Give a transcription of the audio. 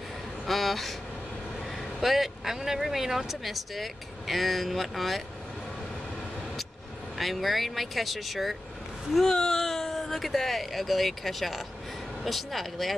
But I'm gonna remain optimistic and whatnot. I'm wearing my Kesha shirt. Look at that ugly Kesha. Well, she's not ugly. I